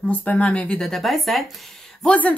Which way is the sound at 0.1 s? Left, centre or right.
Left.